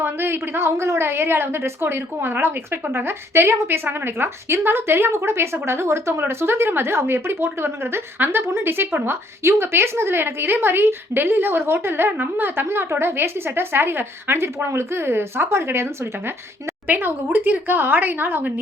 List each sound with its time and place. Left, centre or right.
0.0 s a woman's voice: right
16.8 s a woman's voice: right